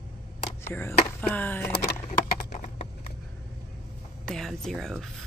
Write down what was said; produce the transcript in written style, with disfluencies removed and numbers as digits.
05. They have 0.